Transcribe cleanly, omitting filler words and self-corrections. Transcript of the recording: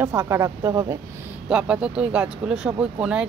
ফাঁকা রাখতে হবে। তো আপাতত ওই গাছগুলো সব ওই কোনায়।